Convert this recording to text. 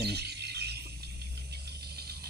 Ini.